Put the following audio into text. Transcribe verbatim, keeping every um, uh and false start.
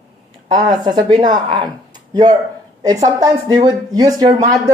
Ah, sasabihin na, ah, your, and sometimes they would use your mother.